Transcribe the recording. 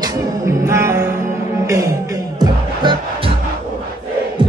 Nah.